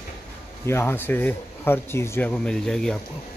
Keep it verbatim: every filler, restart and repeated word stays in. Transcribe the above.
यहाँ से हर चीज़ जो है वो मिल जाएगी आपको।